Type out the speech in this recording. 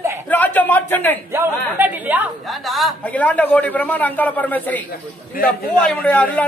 ராஜ மார்ச்சண்டன். அகிலாண்ட கோடி பிரம்மாண்ட அங்காள பரமேஸ்வரி இந்த பூவாயுடைய அருளால்.